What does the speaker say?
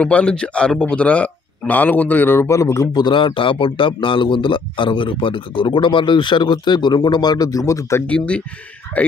రూపాయల నుంచి ఆరంభ ధర 420 రూపాయలు ముగింపు ధర top and top 460 రూపాయలు. ఇక గుర్రంకొండ మార్కెట్ విషయానికి వస్తే గుర్రంకొండ మార్కెట్ దిగుమతి తగ్గింది.